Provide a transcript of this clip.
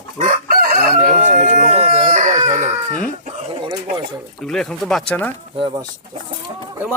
রামগঞ্জ, মিরগঞ্জ। এখনো বয়স হয় না। এখন অনেক বয়স হবে। এগুলো এখন তো বাচ্চা না? হ্যাঁ, বাস।